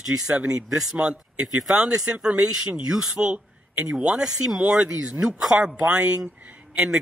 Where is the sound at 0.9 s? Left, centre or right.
Right.